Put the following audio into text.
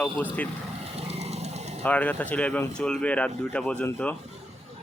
উপস্থিত হওয়ার কথা ছিল এবং চলবে রাত 2টা পর্যন্ত।